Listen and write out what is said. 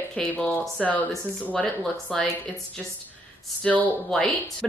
Cable. So this is what it looks like. It's just still white, but